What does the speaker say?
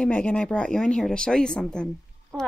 Hey Megan, I brought you in here to show you something.